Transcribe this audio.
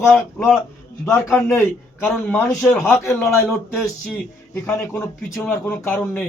দরকার নেই, কারণ মানুষের হকের লড়াই লড়তে এসেছি, এখানে কোনো পিছনার কোনো কারণ নেই।